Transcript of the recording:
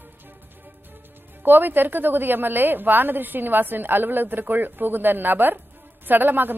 கோவை தெற்கு தொகுதி எம்எல்ஏ வானதி ஸ்ரீனிவாசனின் அலுவலகத்திற்குள் புகுந்த நபர் சடலமாக.